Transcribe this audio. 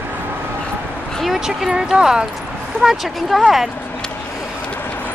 Are you a chicken or a dog? Come on, chicken, go ahead.